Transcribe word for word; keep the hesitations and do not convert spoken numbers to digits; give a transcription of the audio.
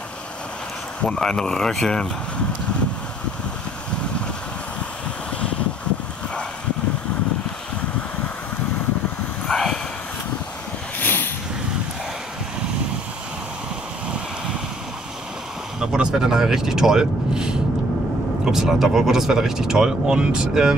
Und ein Röcheln. Da wurde das Wetter nachher richtig toll. Upsala, da wurde das Wetter richtig toll. Und ähm,